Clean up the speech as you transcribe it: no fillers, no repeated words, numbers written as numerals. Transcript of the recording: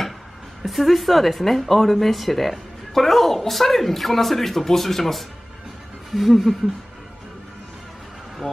涼しそうですね、オールメッシュで。これをおしゃれに着こなせる人募集します。